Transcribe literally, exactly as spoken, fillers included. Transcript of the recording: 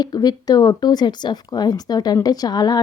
With two sets of coins తోటి అంటే చాలా.